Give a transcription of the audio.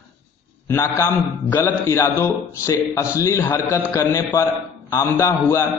नाकाम गलत इरादों से अश्लील हरकत करने पर आमदा हुआ।